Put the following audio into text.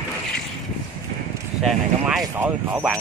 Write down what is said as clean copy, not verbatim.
Xe này có máy khỏi khỏi bàn.